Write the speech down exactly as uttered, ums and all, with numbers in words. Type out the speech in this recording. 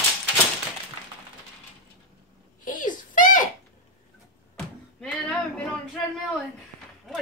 He's fit! Man, I haven't been on a treadmill in